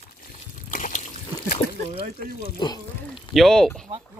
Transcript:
Mọi người ơi, tiêu rồi mọi người ơi. Vô.